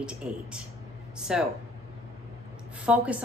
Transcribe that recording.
8. So focus.